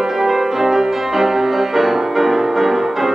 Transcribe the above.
(no speech)